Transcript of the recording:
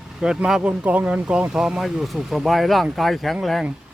เกิดมาบนกองเงินกองทองมาอยู่สุขสบายร่างกายแข็งแรง